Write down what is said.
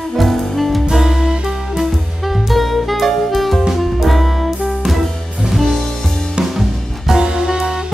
(no speech)